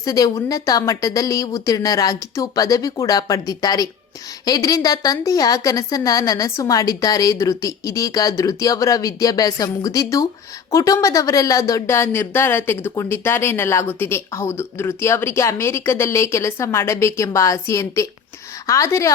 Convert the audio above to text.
ಉನ್ನತ ಮಟ್ಟದಲ್ಲಿ ಉತ್ತೀರ್ಣರಾಗಿದ್ದು ಪದವಿ ಕೂಡ ಪಡೆದಿದ್ದಾರೆ. ಇದರಿಂದ ತಂದೆಯ ಕನಸನ್ನ ನನಸು ಮಾಡಿದ್ದಾರೆ ಧೃತಿ. ಇದೀಗ ಧೃತಿ ಅವರ ವಿದ್ಯಾಭ್ಯಾಸ ಮುಗಿದಿದ್ದು ಕುಟುಂಬದವರೆಲ್ಲ ದೊಡ್ಡ ನಿರ್ಧಾರ ತೆಗೆದುಕೊಂಡಿದ್ದಾರೆ ಎನ್ನಲಾಗುತ್ತಿದೆ. ಹೌದು, ಧೃತಿ ಅವರಿಗೆ ಅಮೆರಿಕದಲ್ಲೇ ಕೆಲಸ ಮಾಡಬೇಕೆಂಬ ಆಸೆಯಂತೆ. ಆದರೆ.